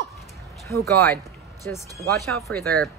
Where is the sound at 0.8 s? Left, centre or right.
Centre.